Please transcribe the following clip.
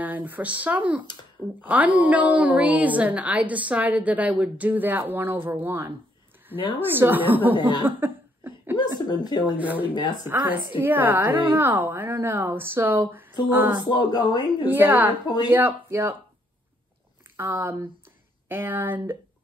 And for some unknown reason, I decided that I would do that 1 over 1. Now I remember that. You must have been feeling really masochistic. Yeah, I don't know. So it's a little slow going. Is that your point? Yep. And